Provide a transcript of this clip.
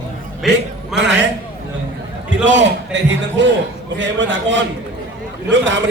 บิ๊กมาไหน พิโลกเตะทีมทั้งคู่โอเคมวยสากล ยกสาม